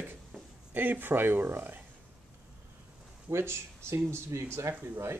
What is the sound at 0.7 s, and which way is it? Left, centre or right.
Speech, right.